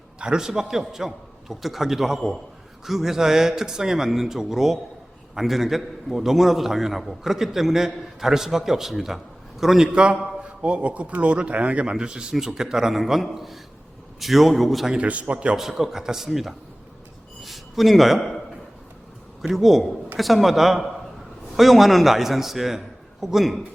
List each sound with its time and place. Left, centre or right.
0.2 s a man's voice: centre
9.9 s a man's voice: right; by 14.9 s centre
14.9 s speech: right
15.5 s a man's voice: centre
17.4 s a sound: centre
19.4 s a man's voice: centre